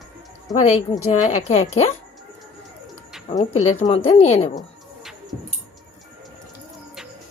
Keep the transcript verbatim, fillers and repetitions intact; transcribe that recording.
এবার এই গুজিয়া একে একে আমি প্লেটের মধ্যে নিয়ে নেব।